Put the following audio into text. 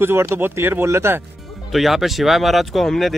कुछ वर्ड तो बहुत क्लियर बोल लेता है। तो यहाँ पे शिवाय महाराज को हमने दे